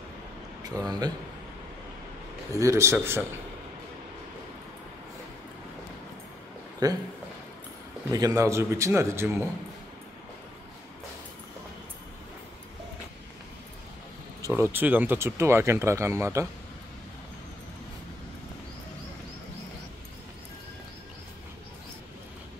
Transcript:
చూడండి, ఇది reception. Okay, మీకు ఇందాక చూపించింది అది జిమ్. చూడవచ్చు, ఇదంతా చుట్టూ వాకింగ్ ట్రాక్ అన్నమాట.